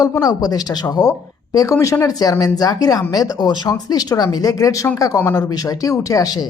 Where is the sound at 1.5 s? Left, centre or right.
Left.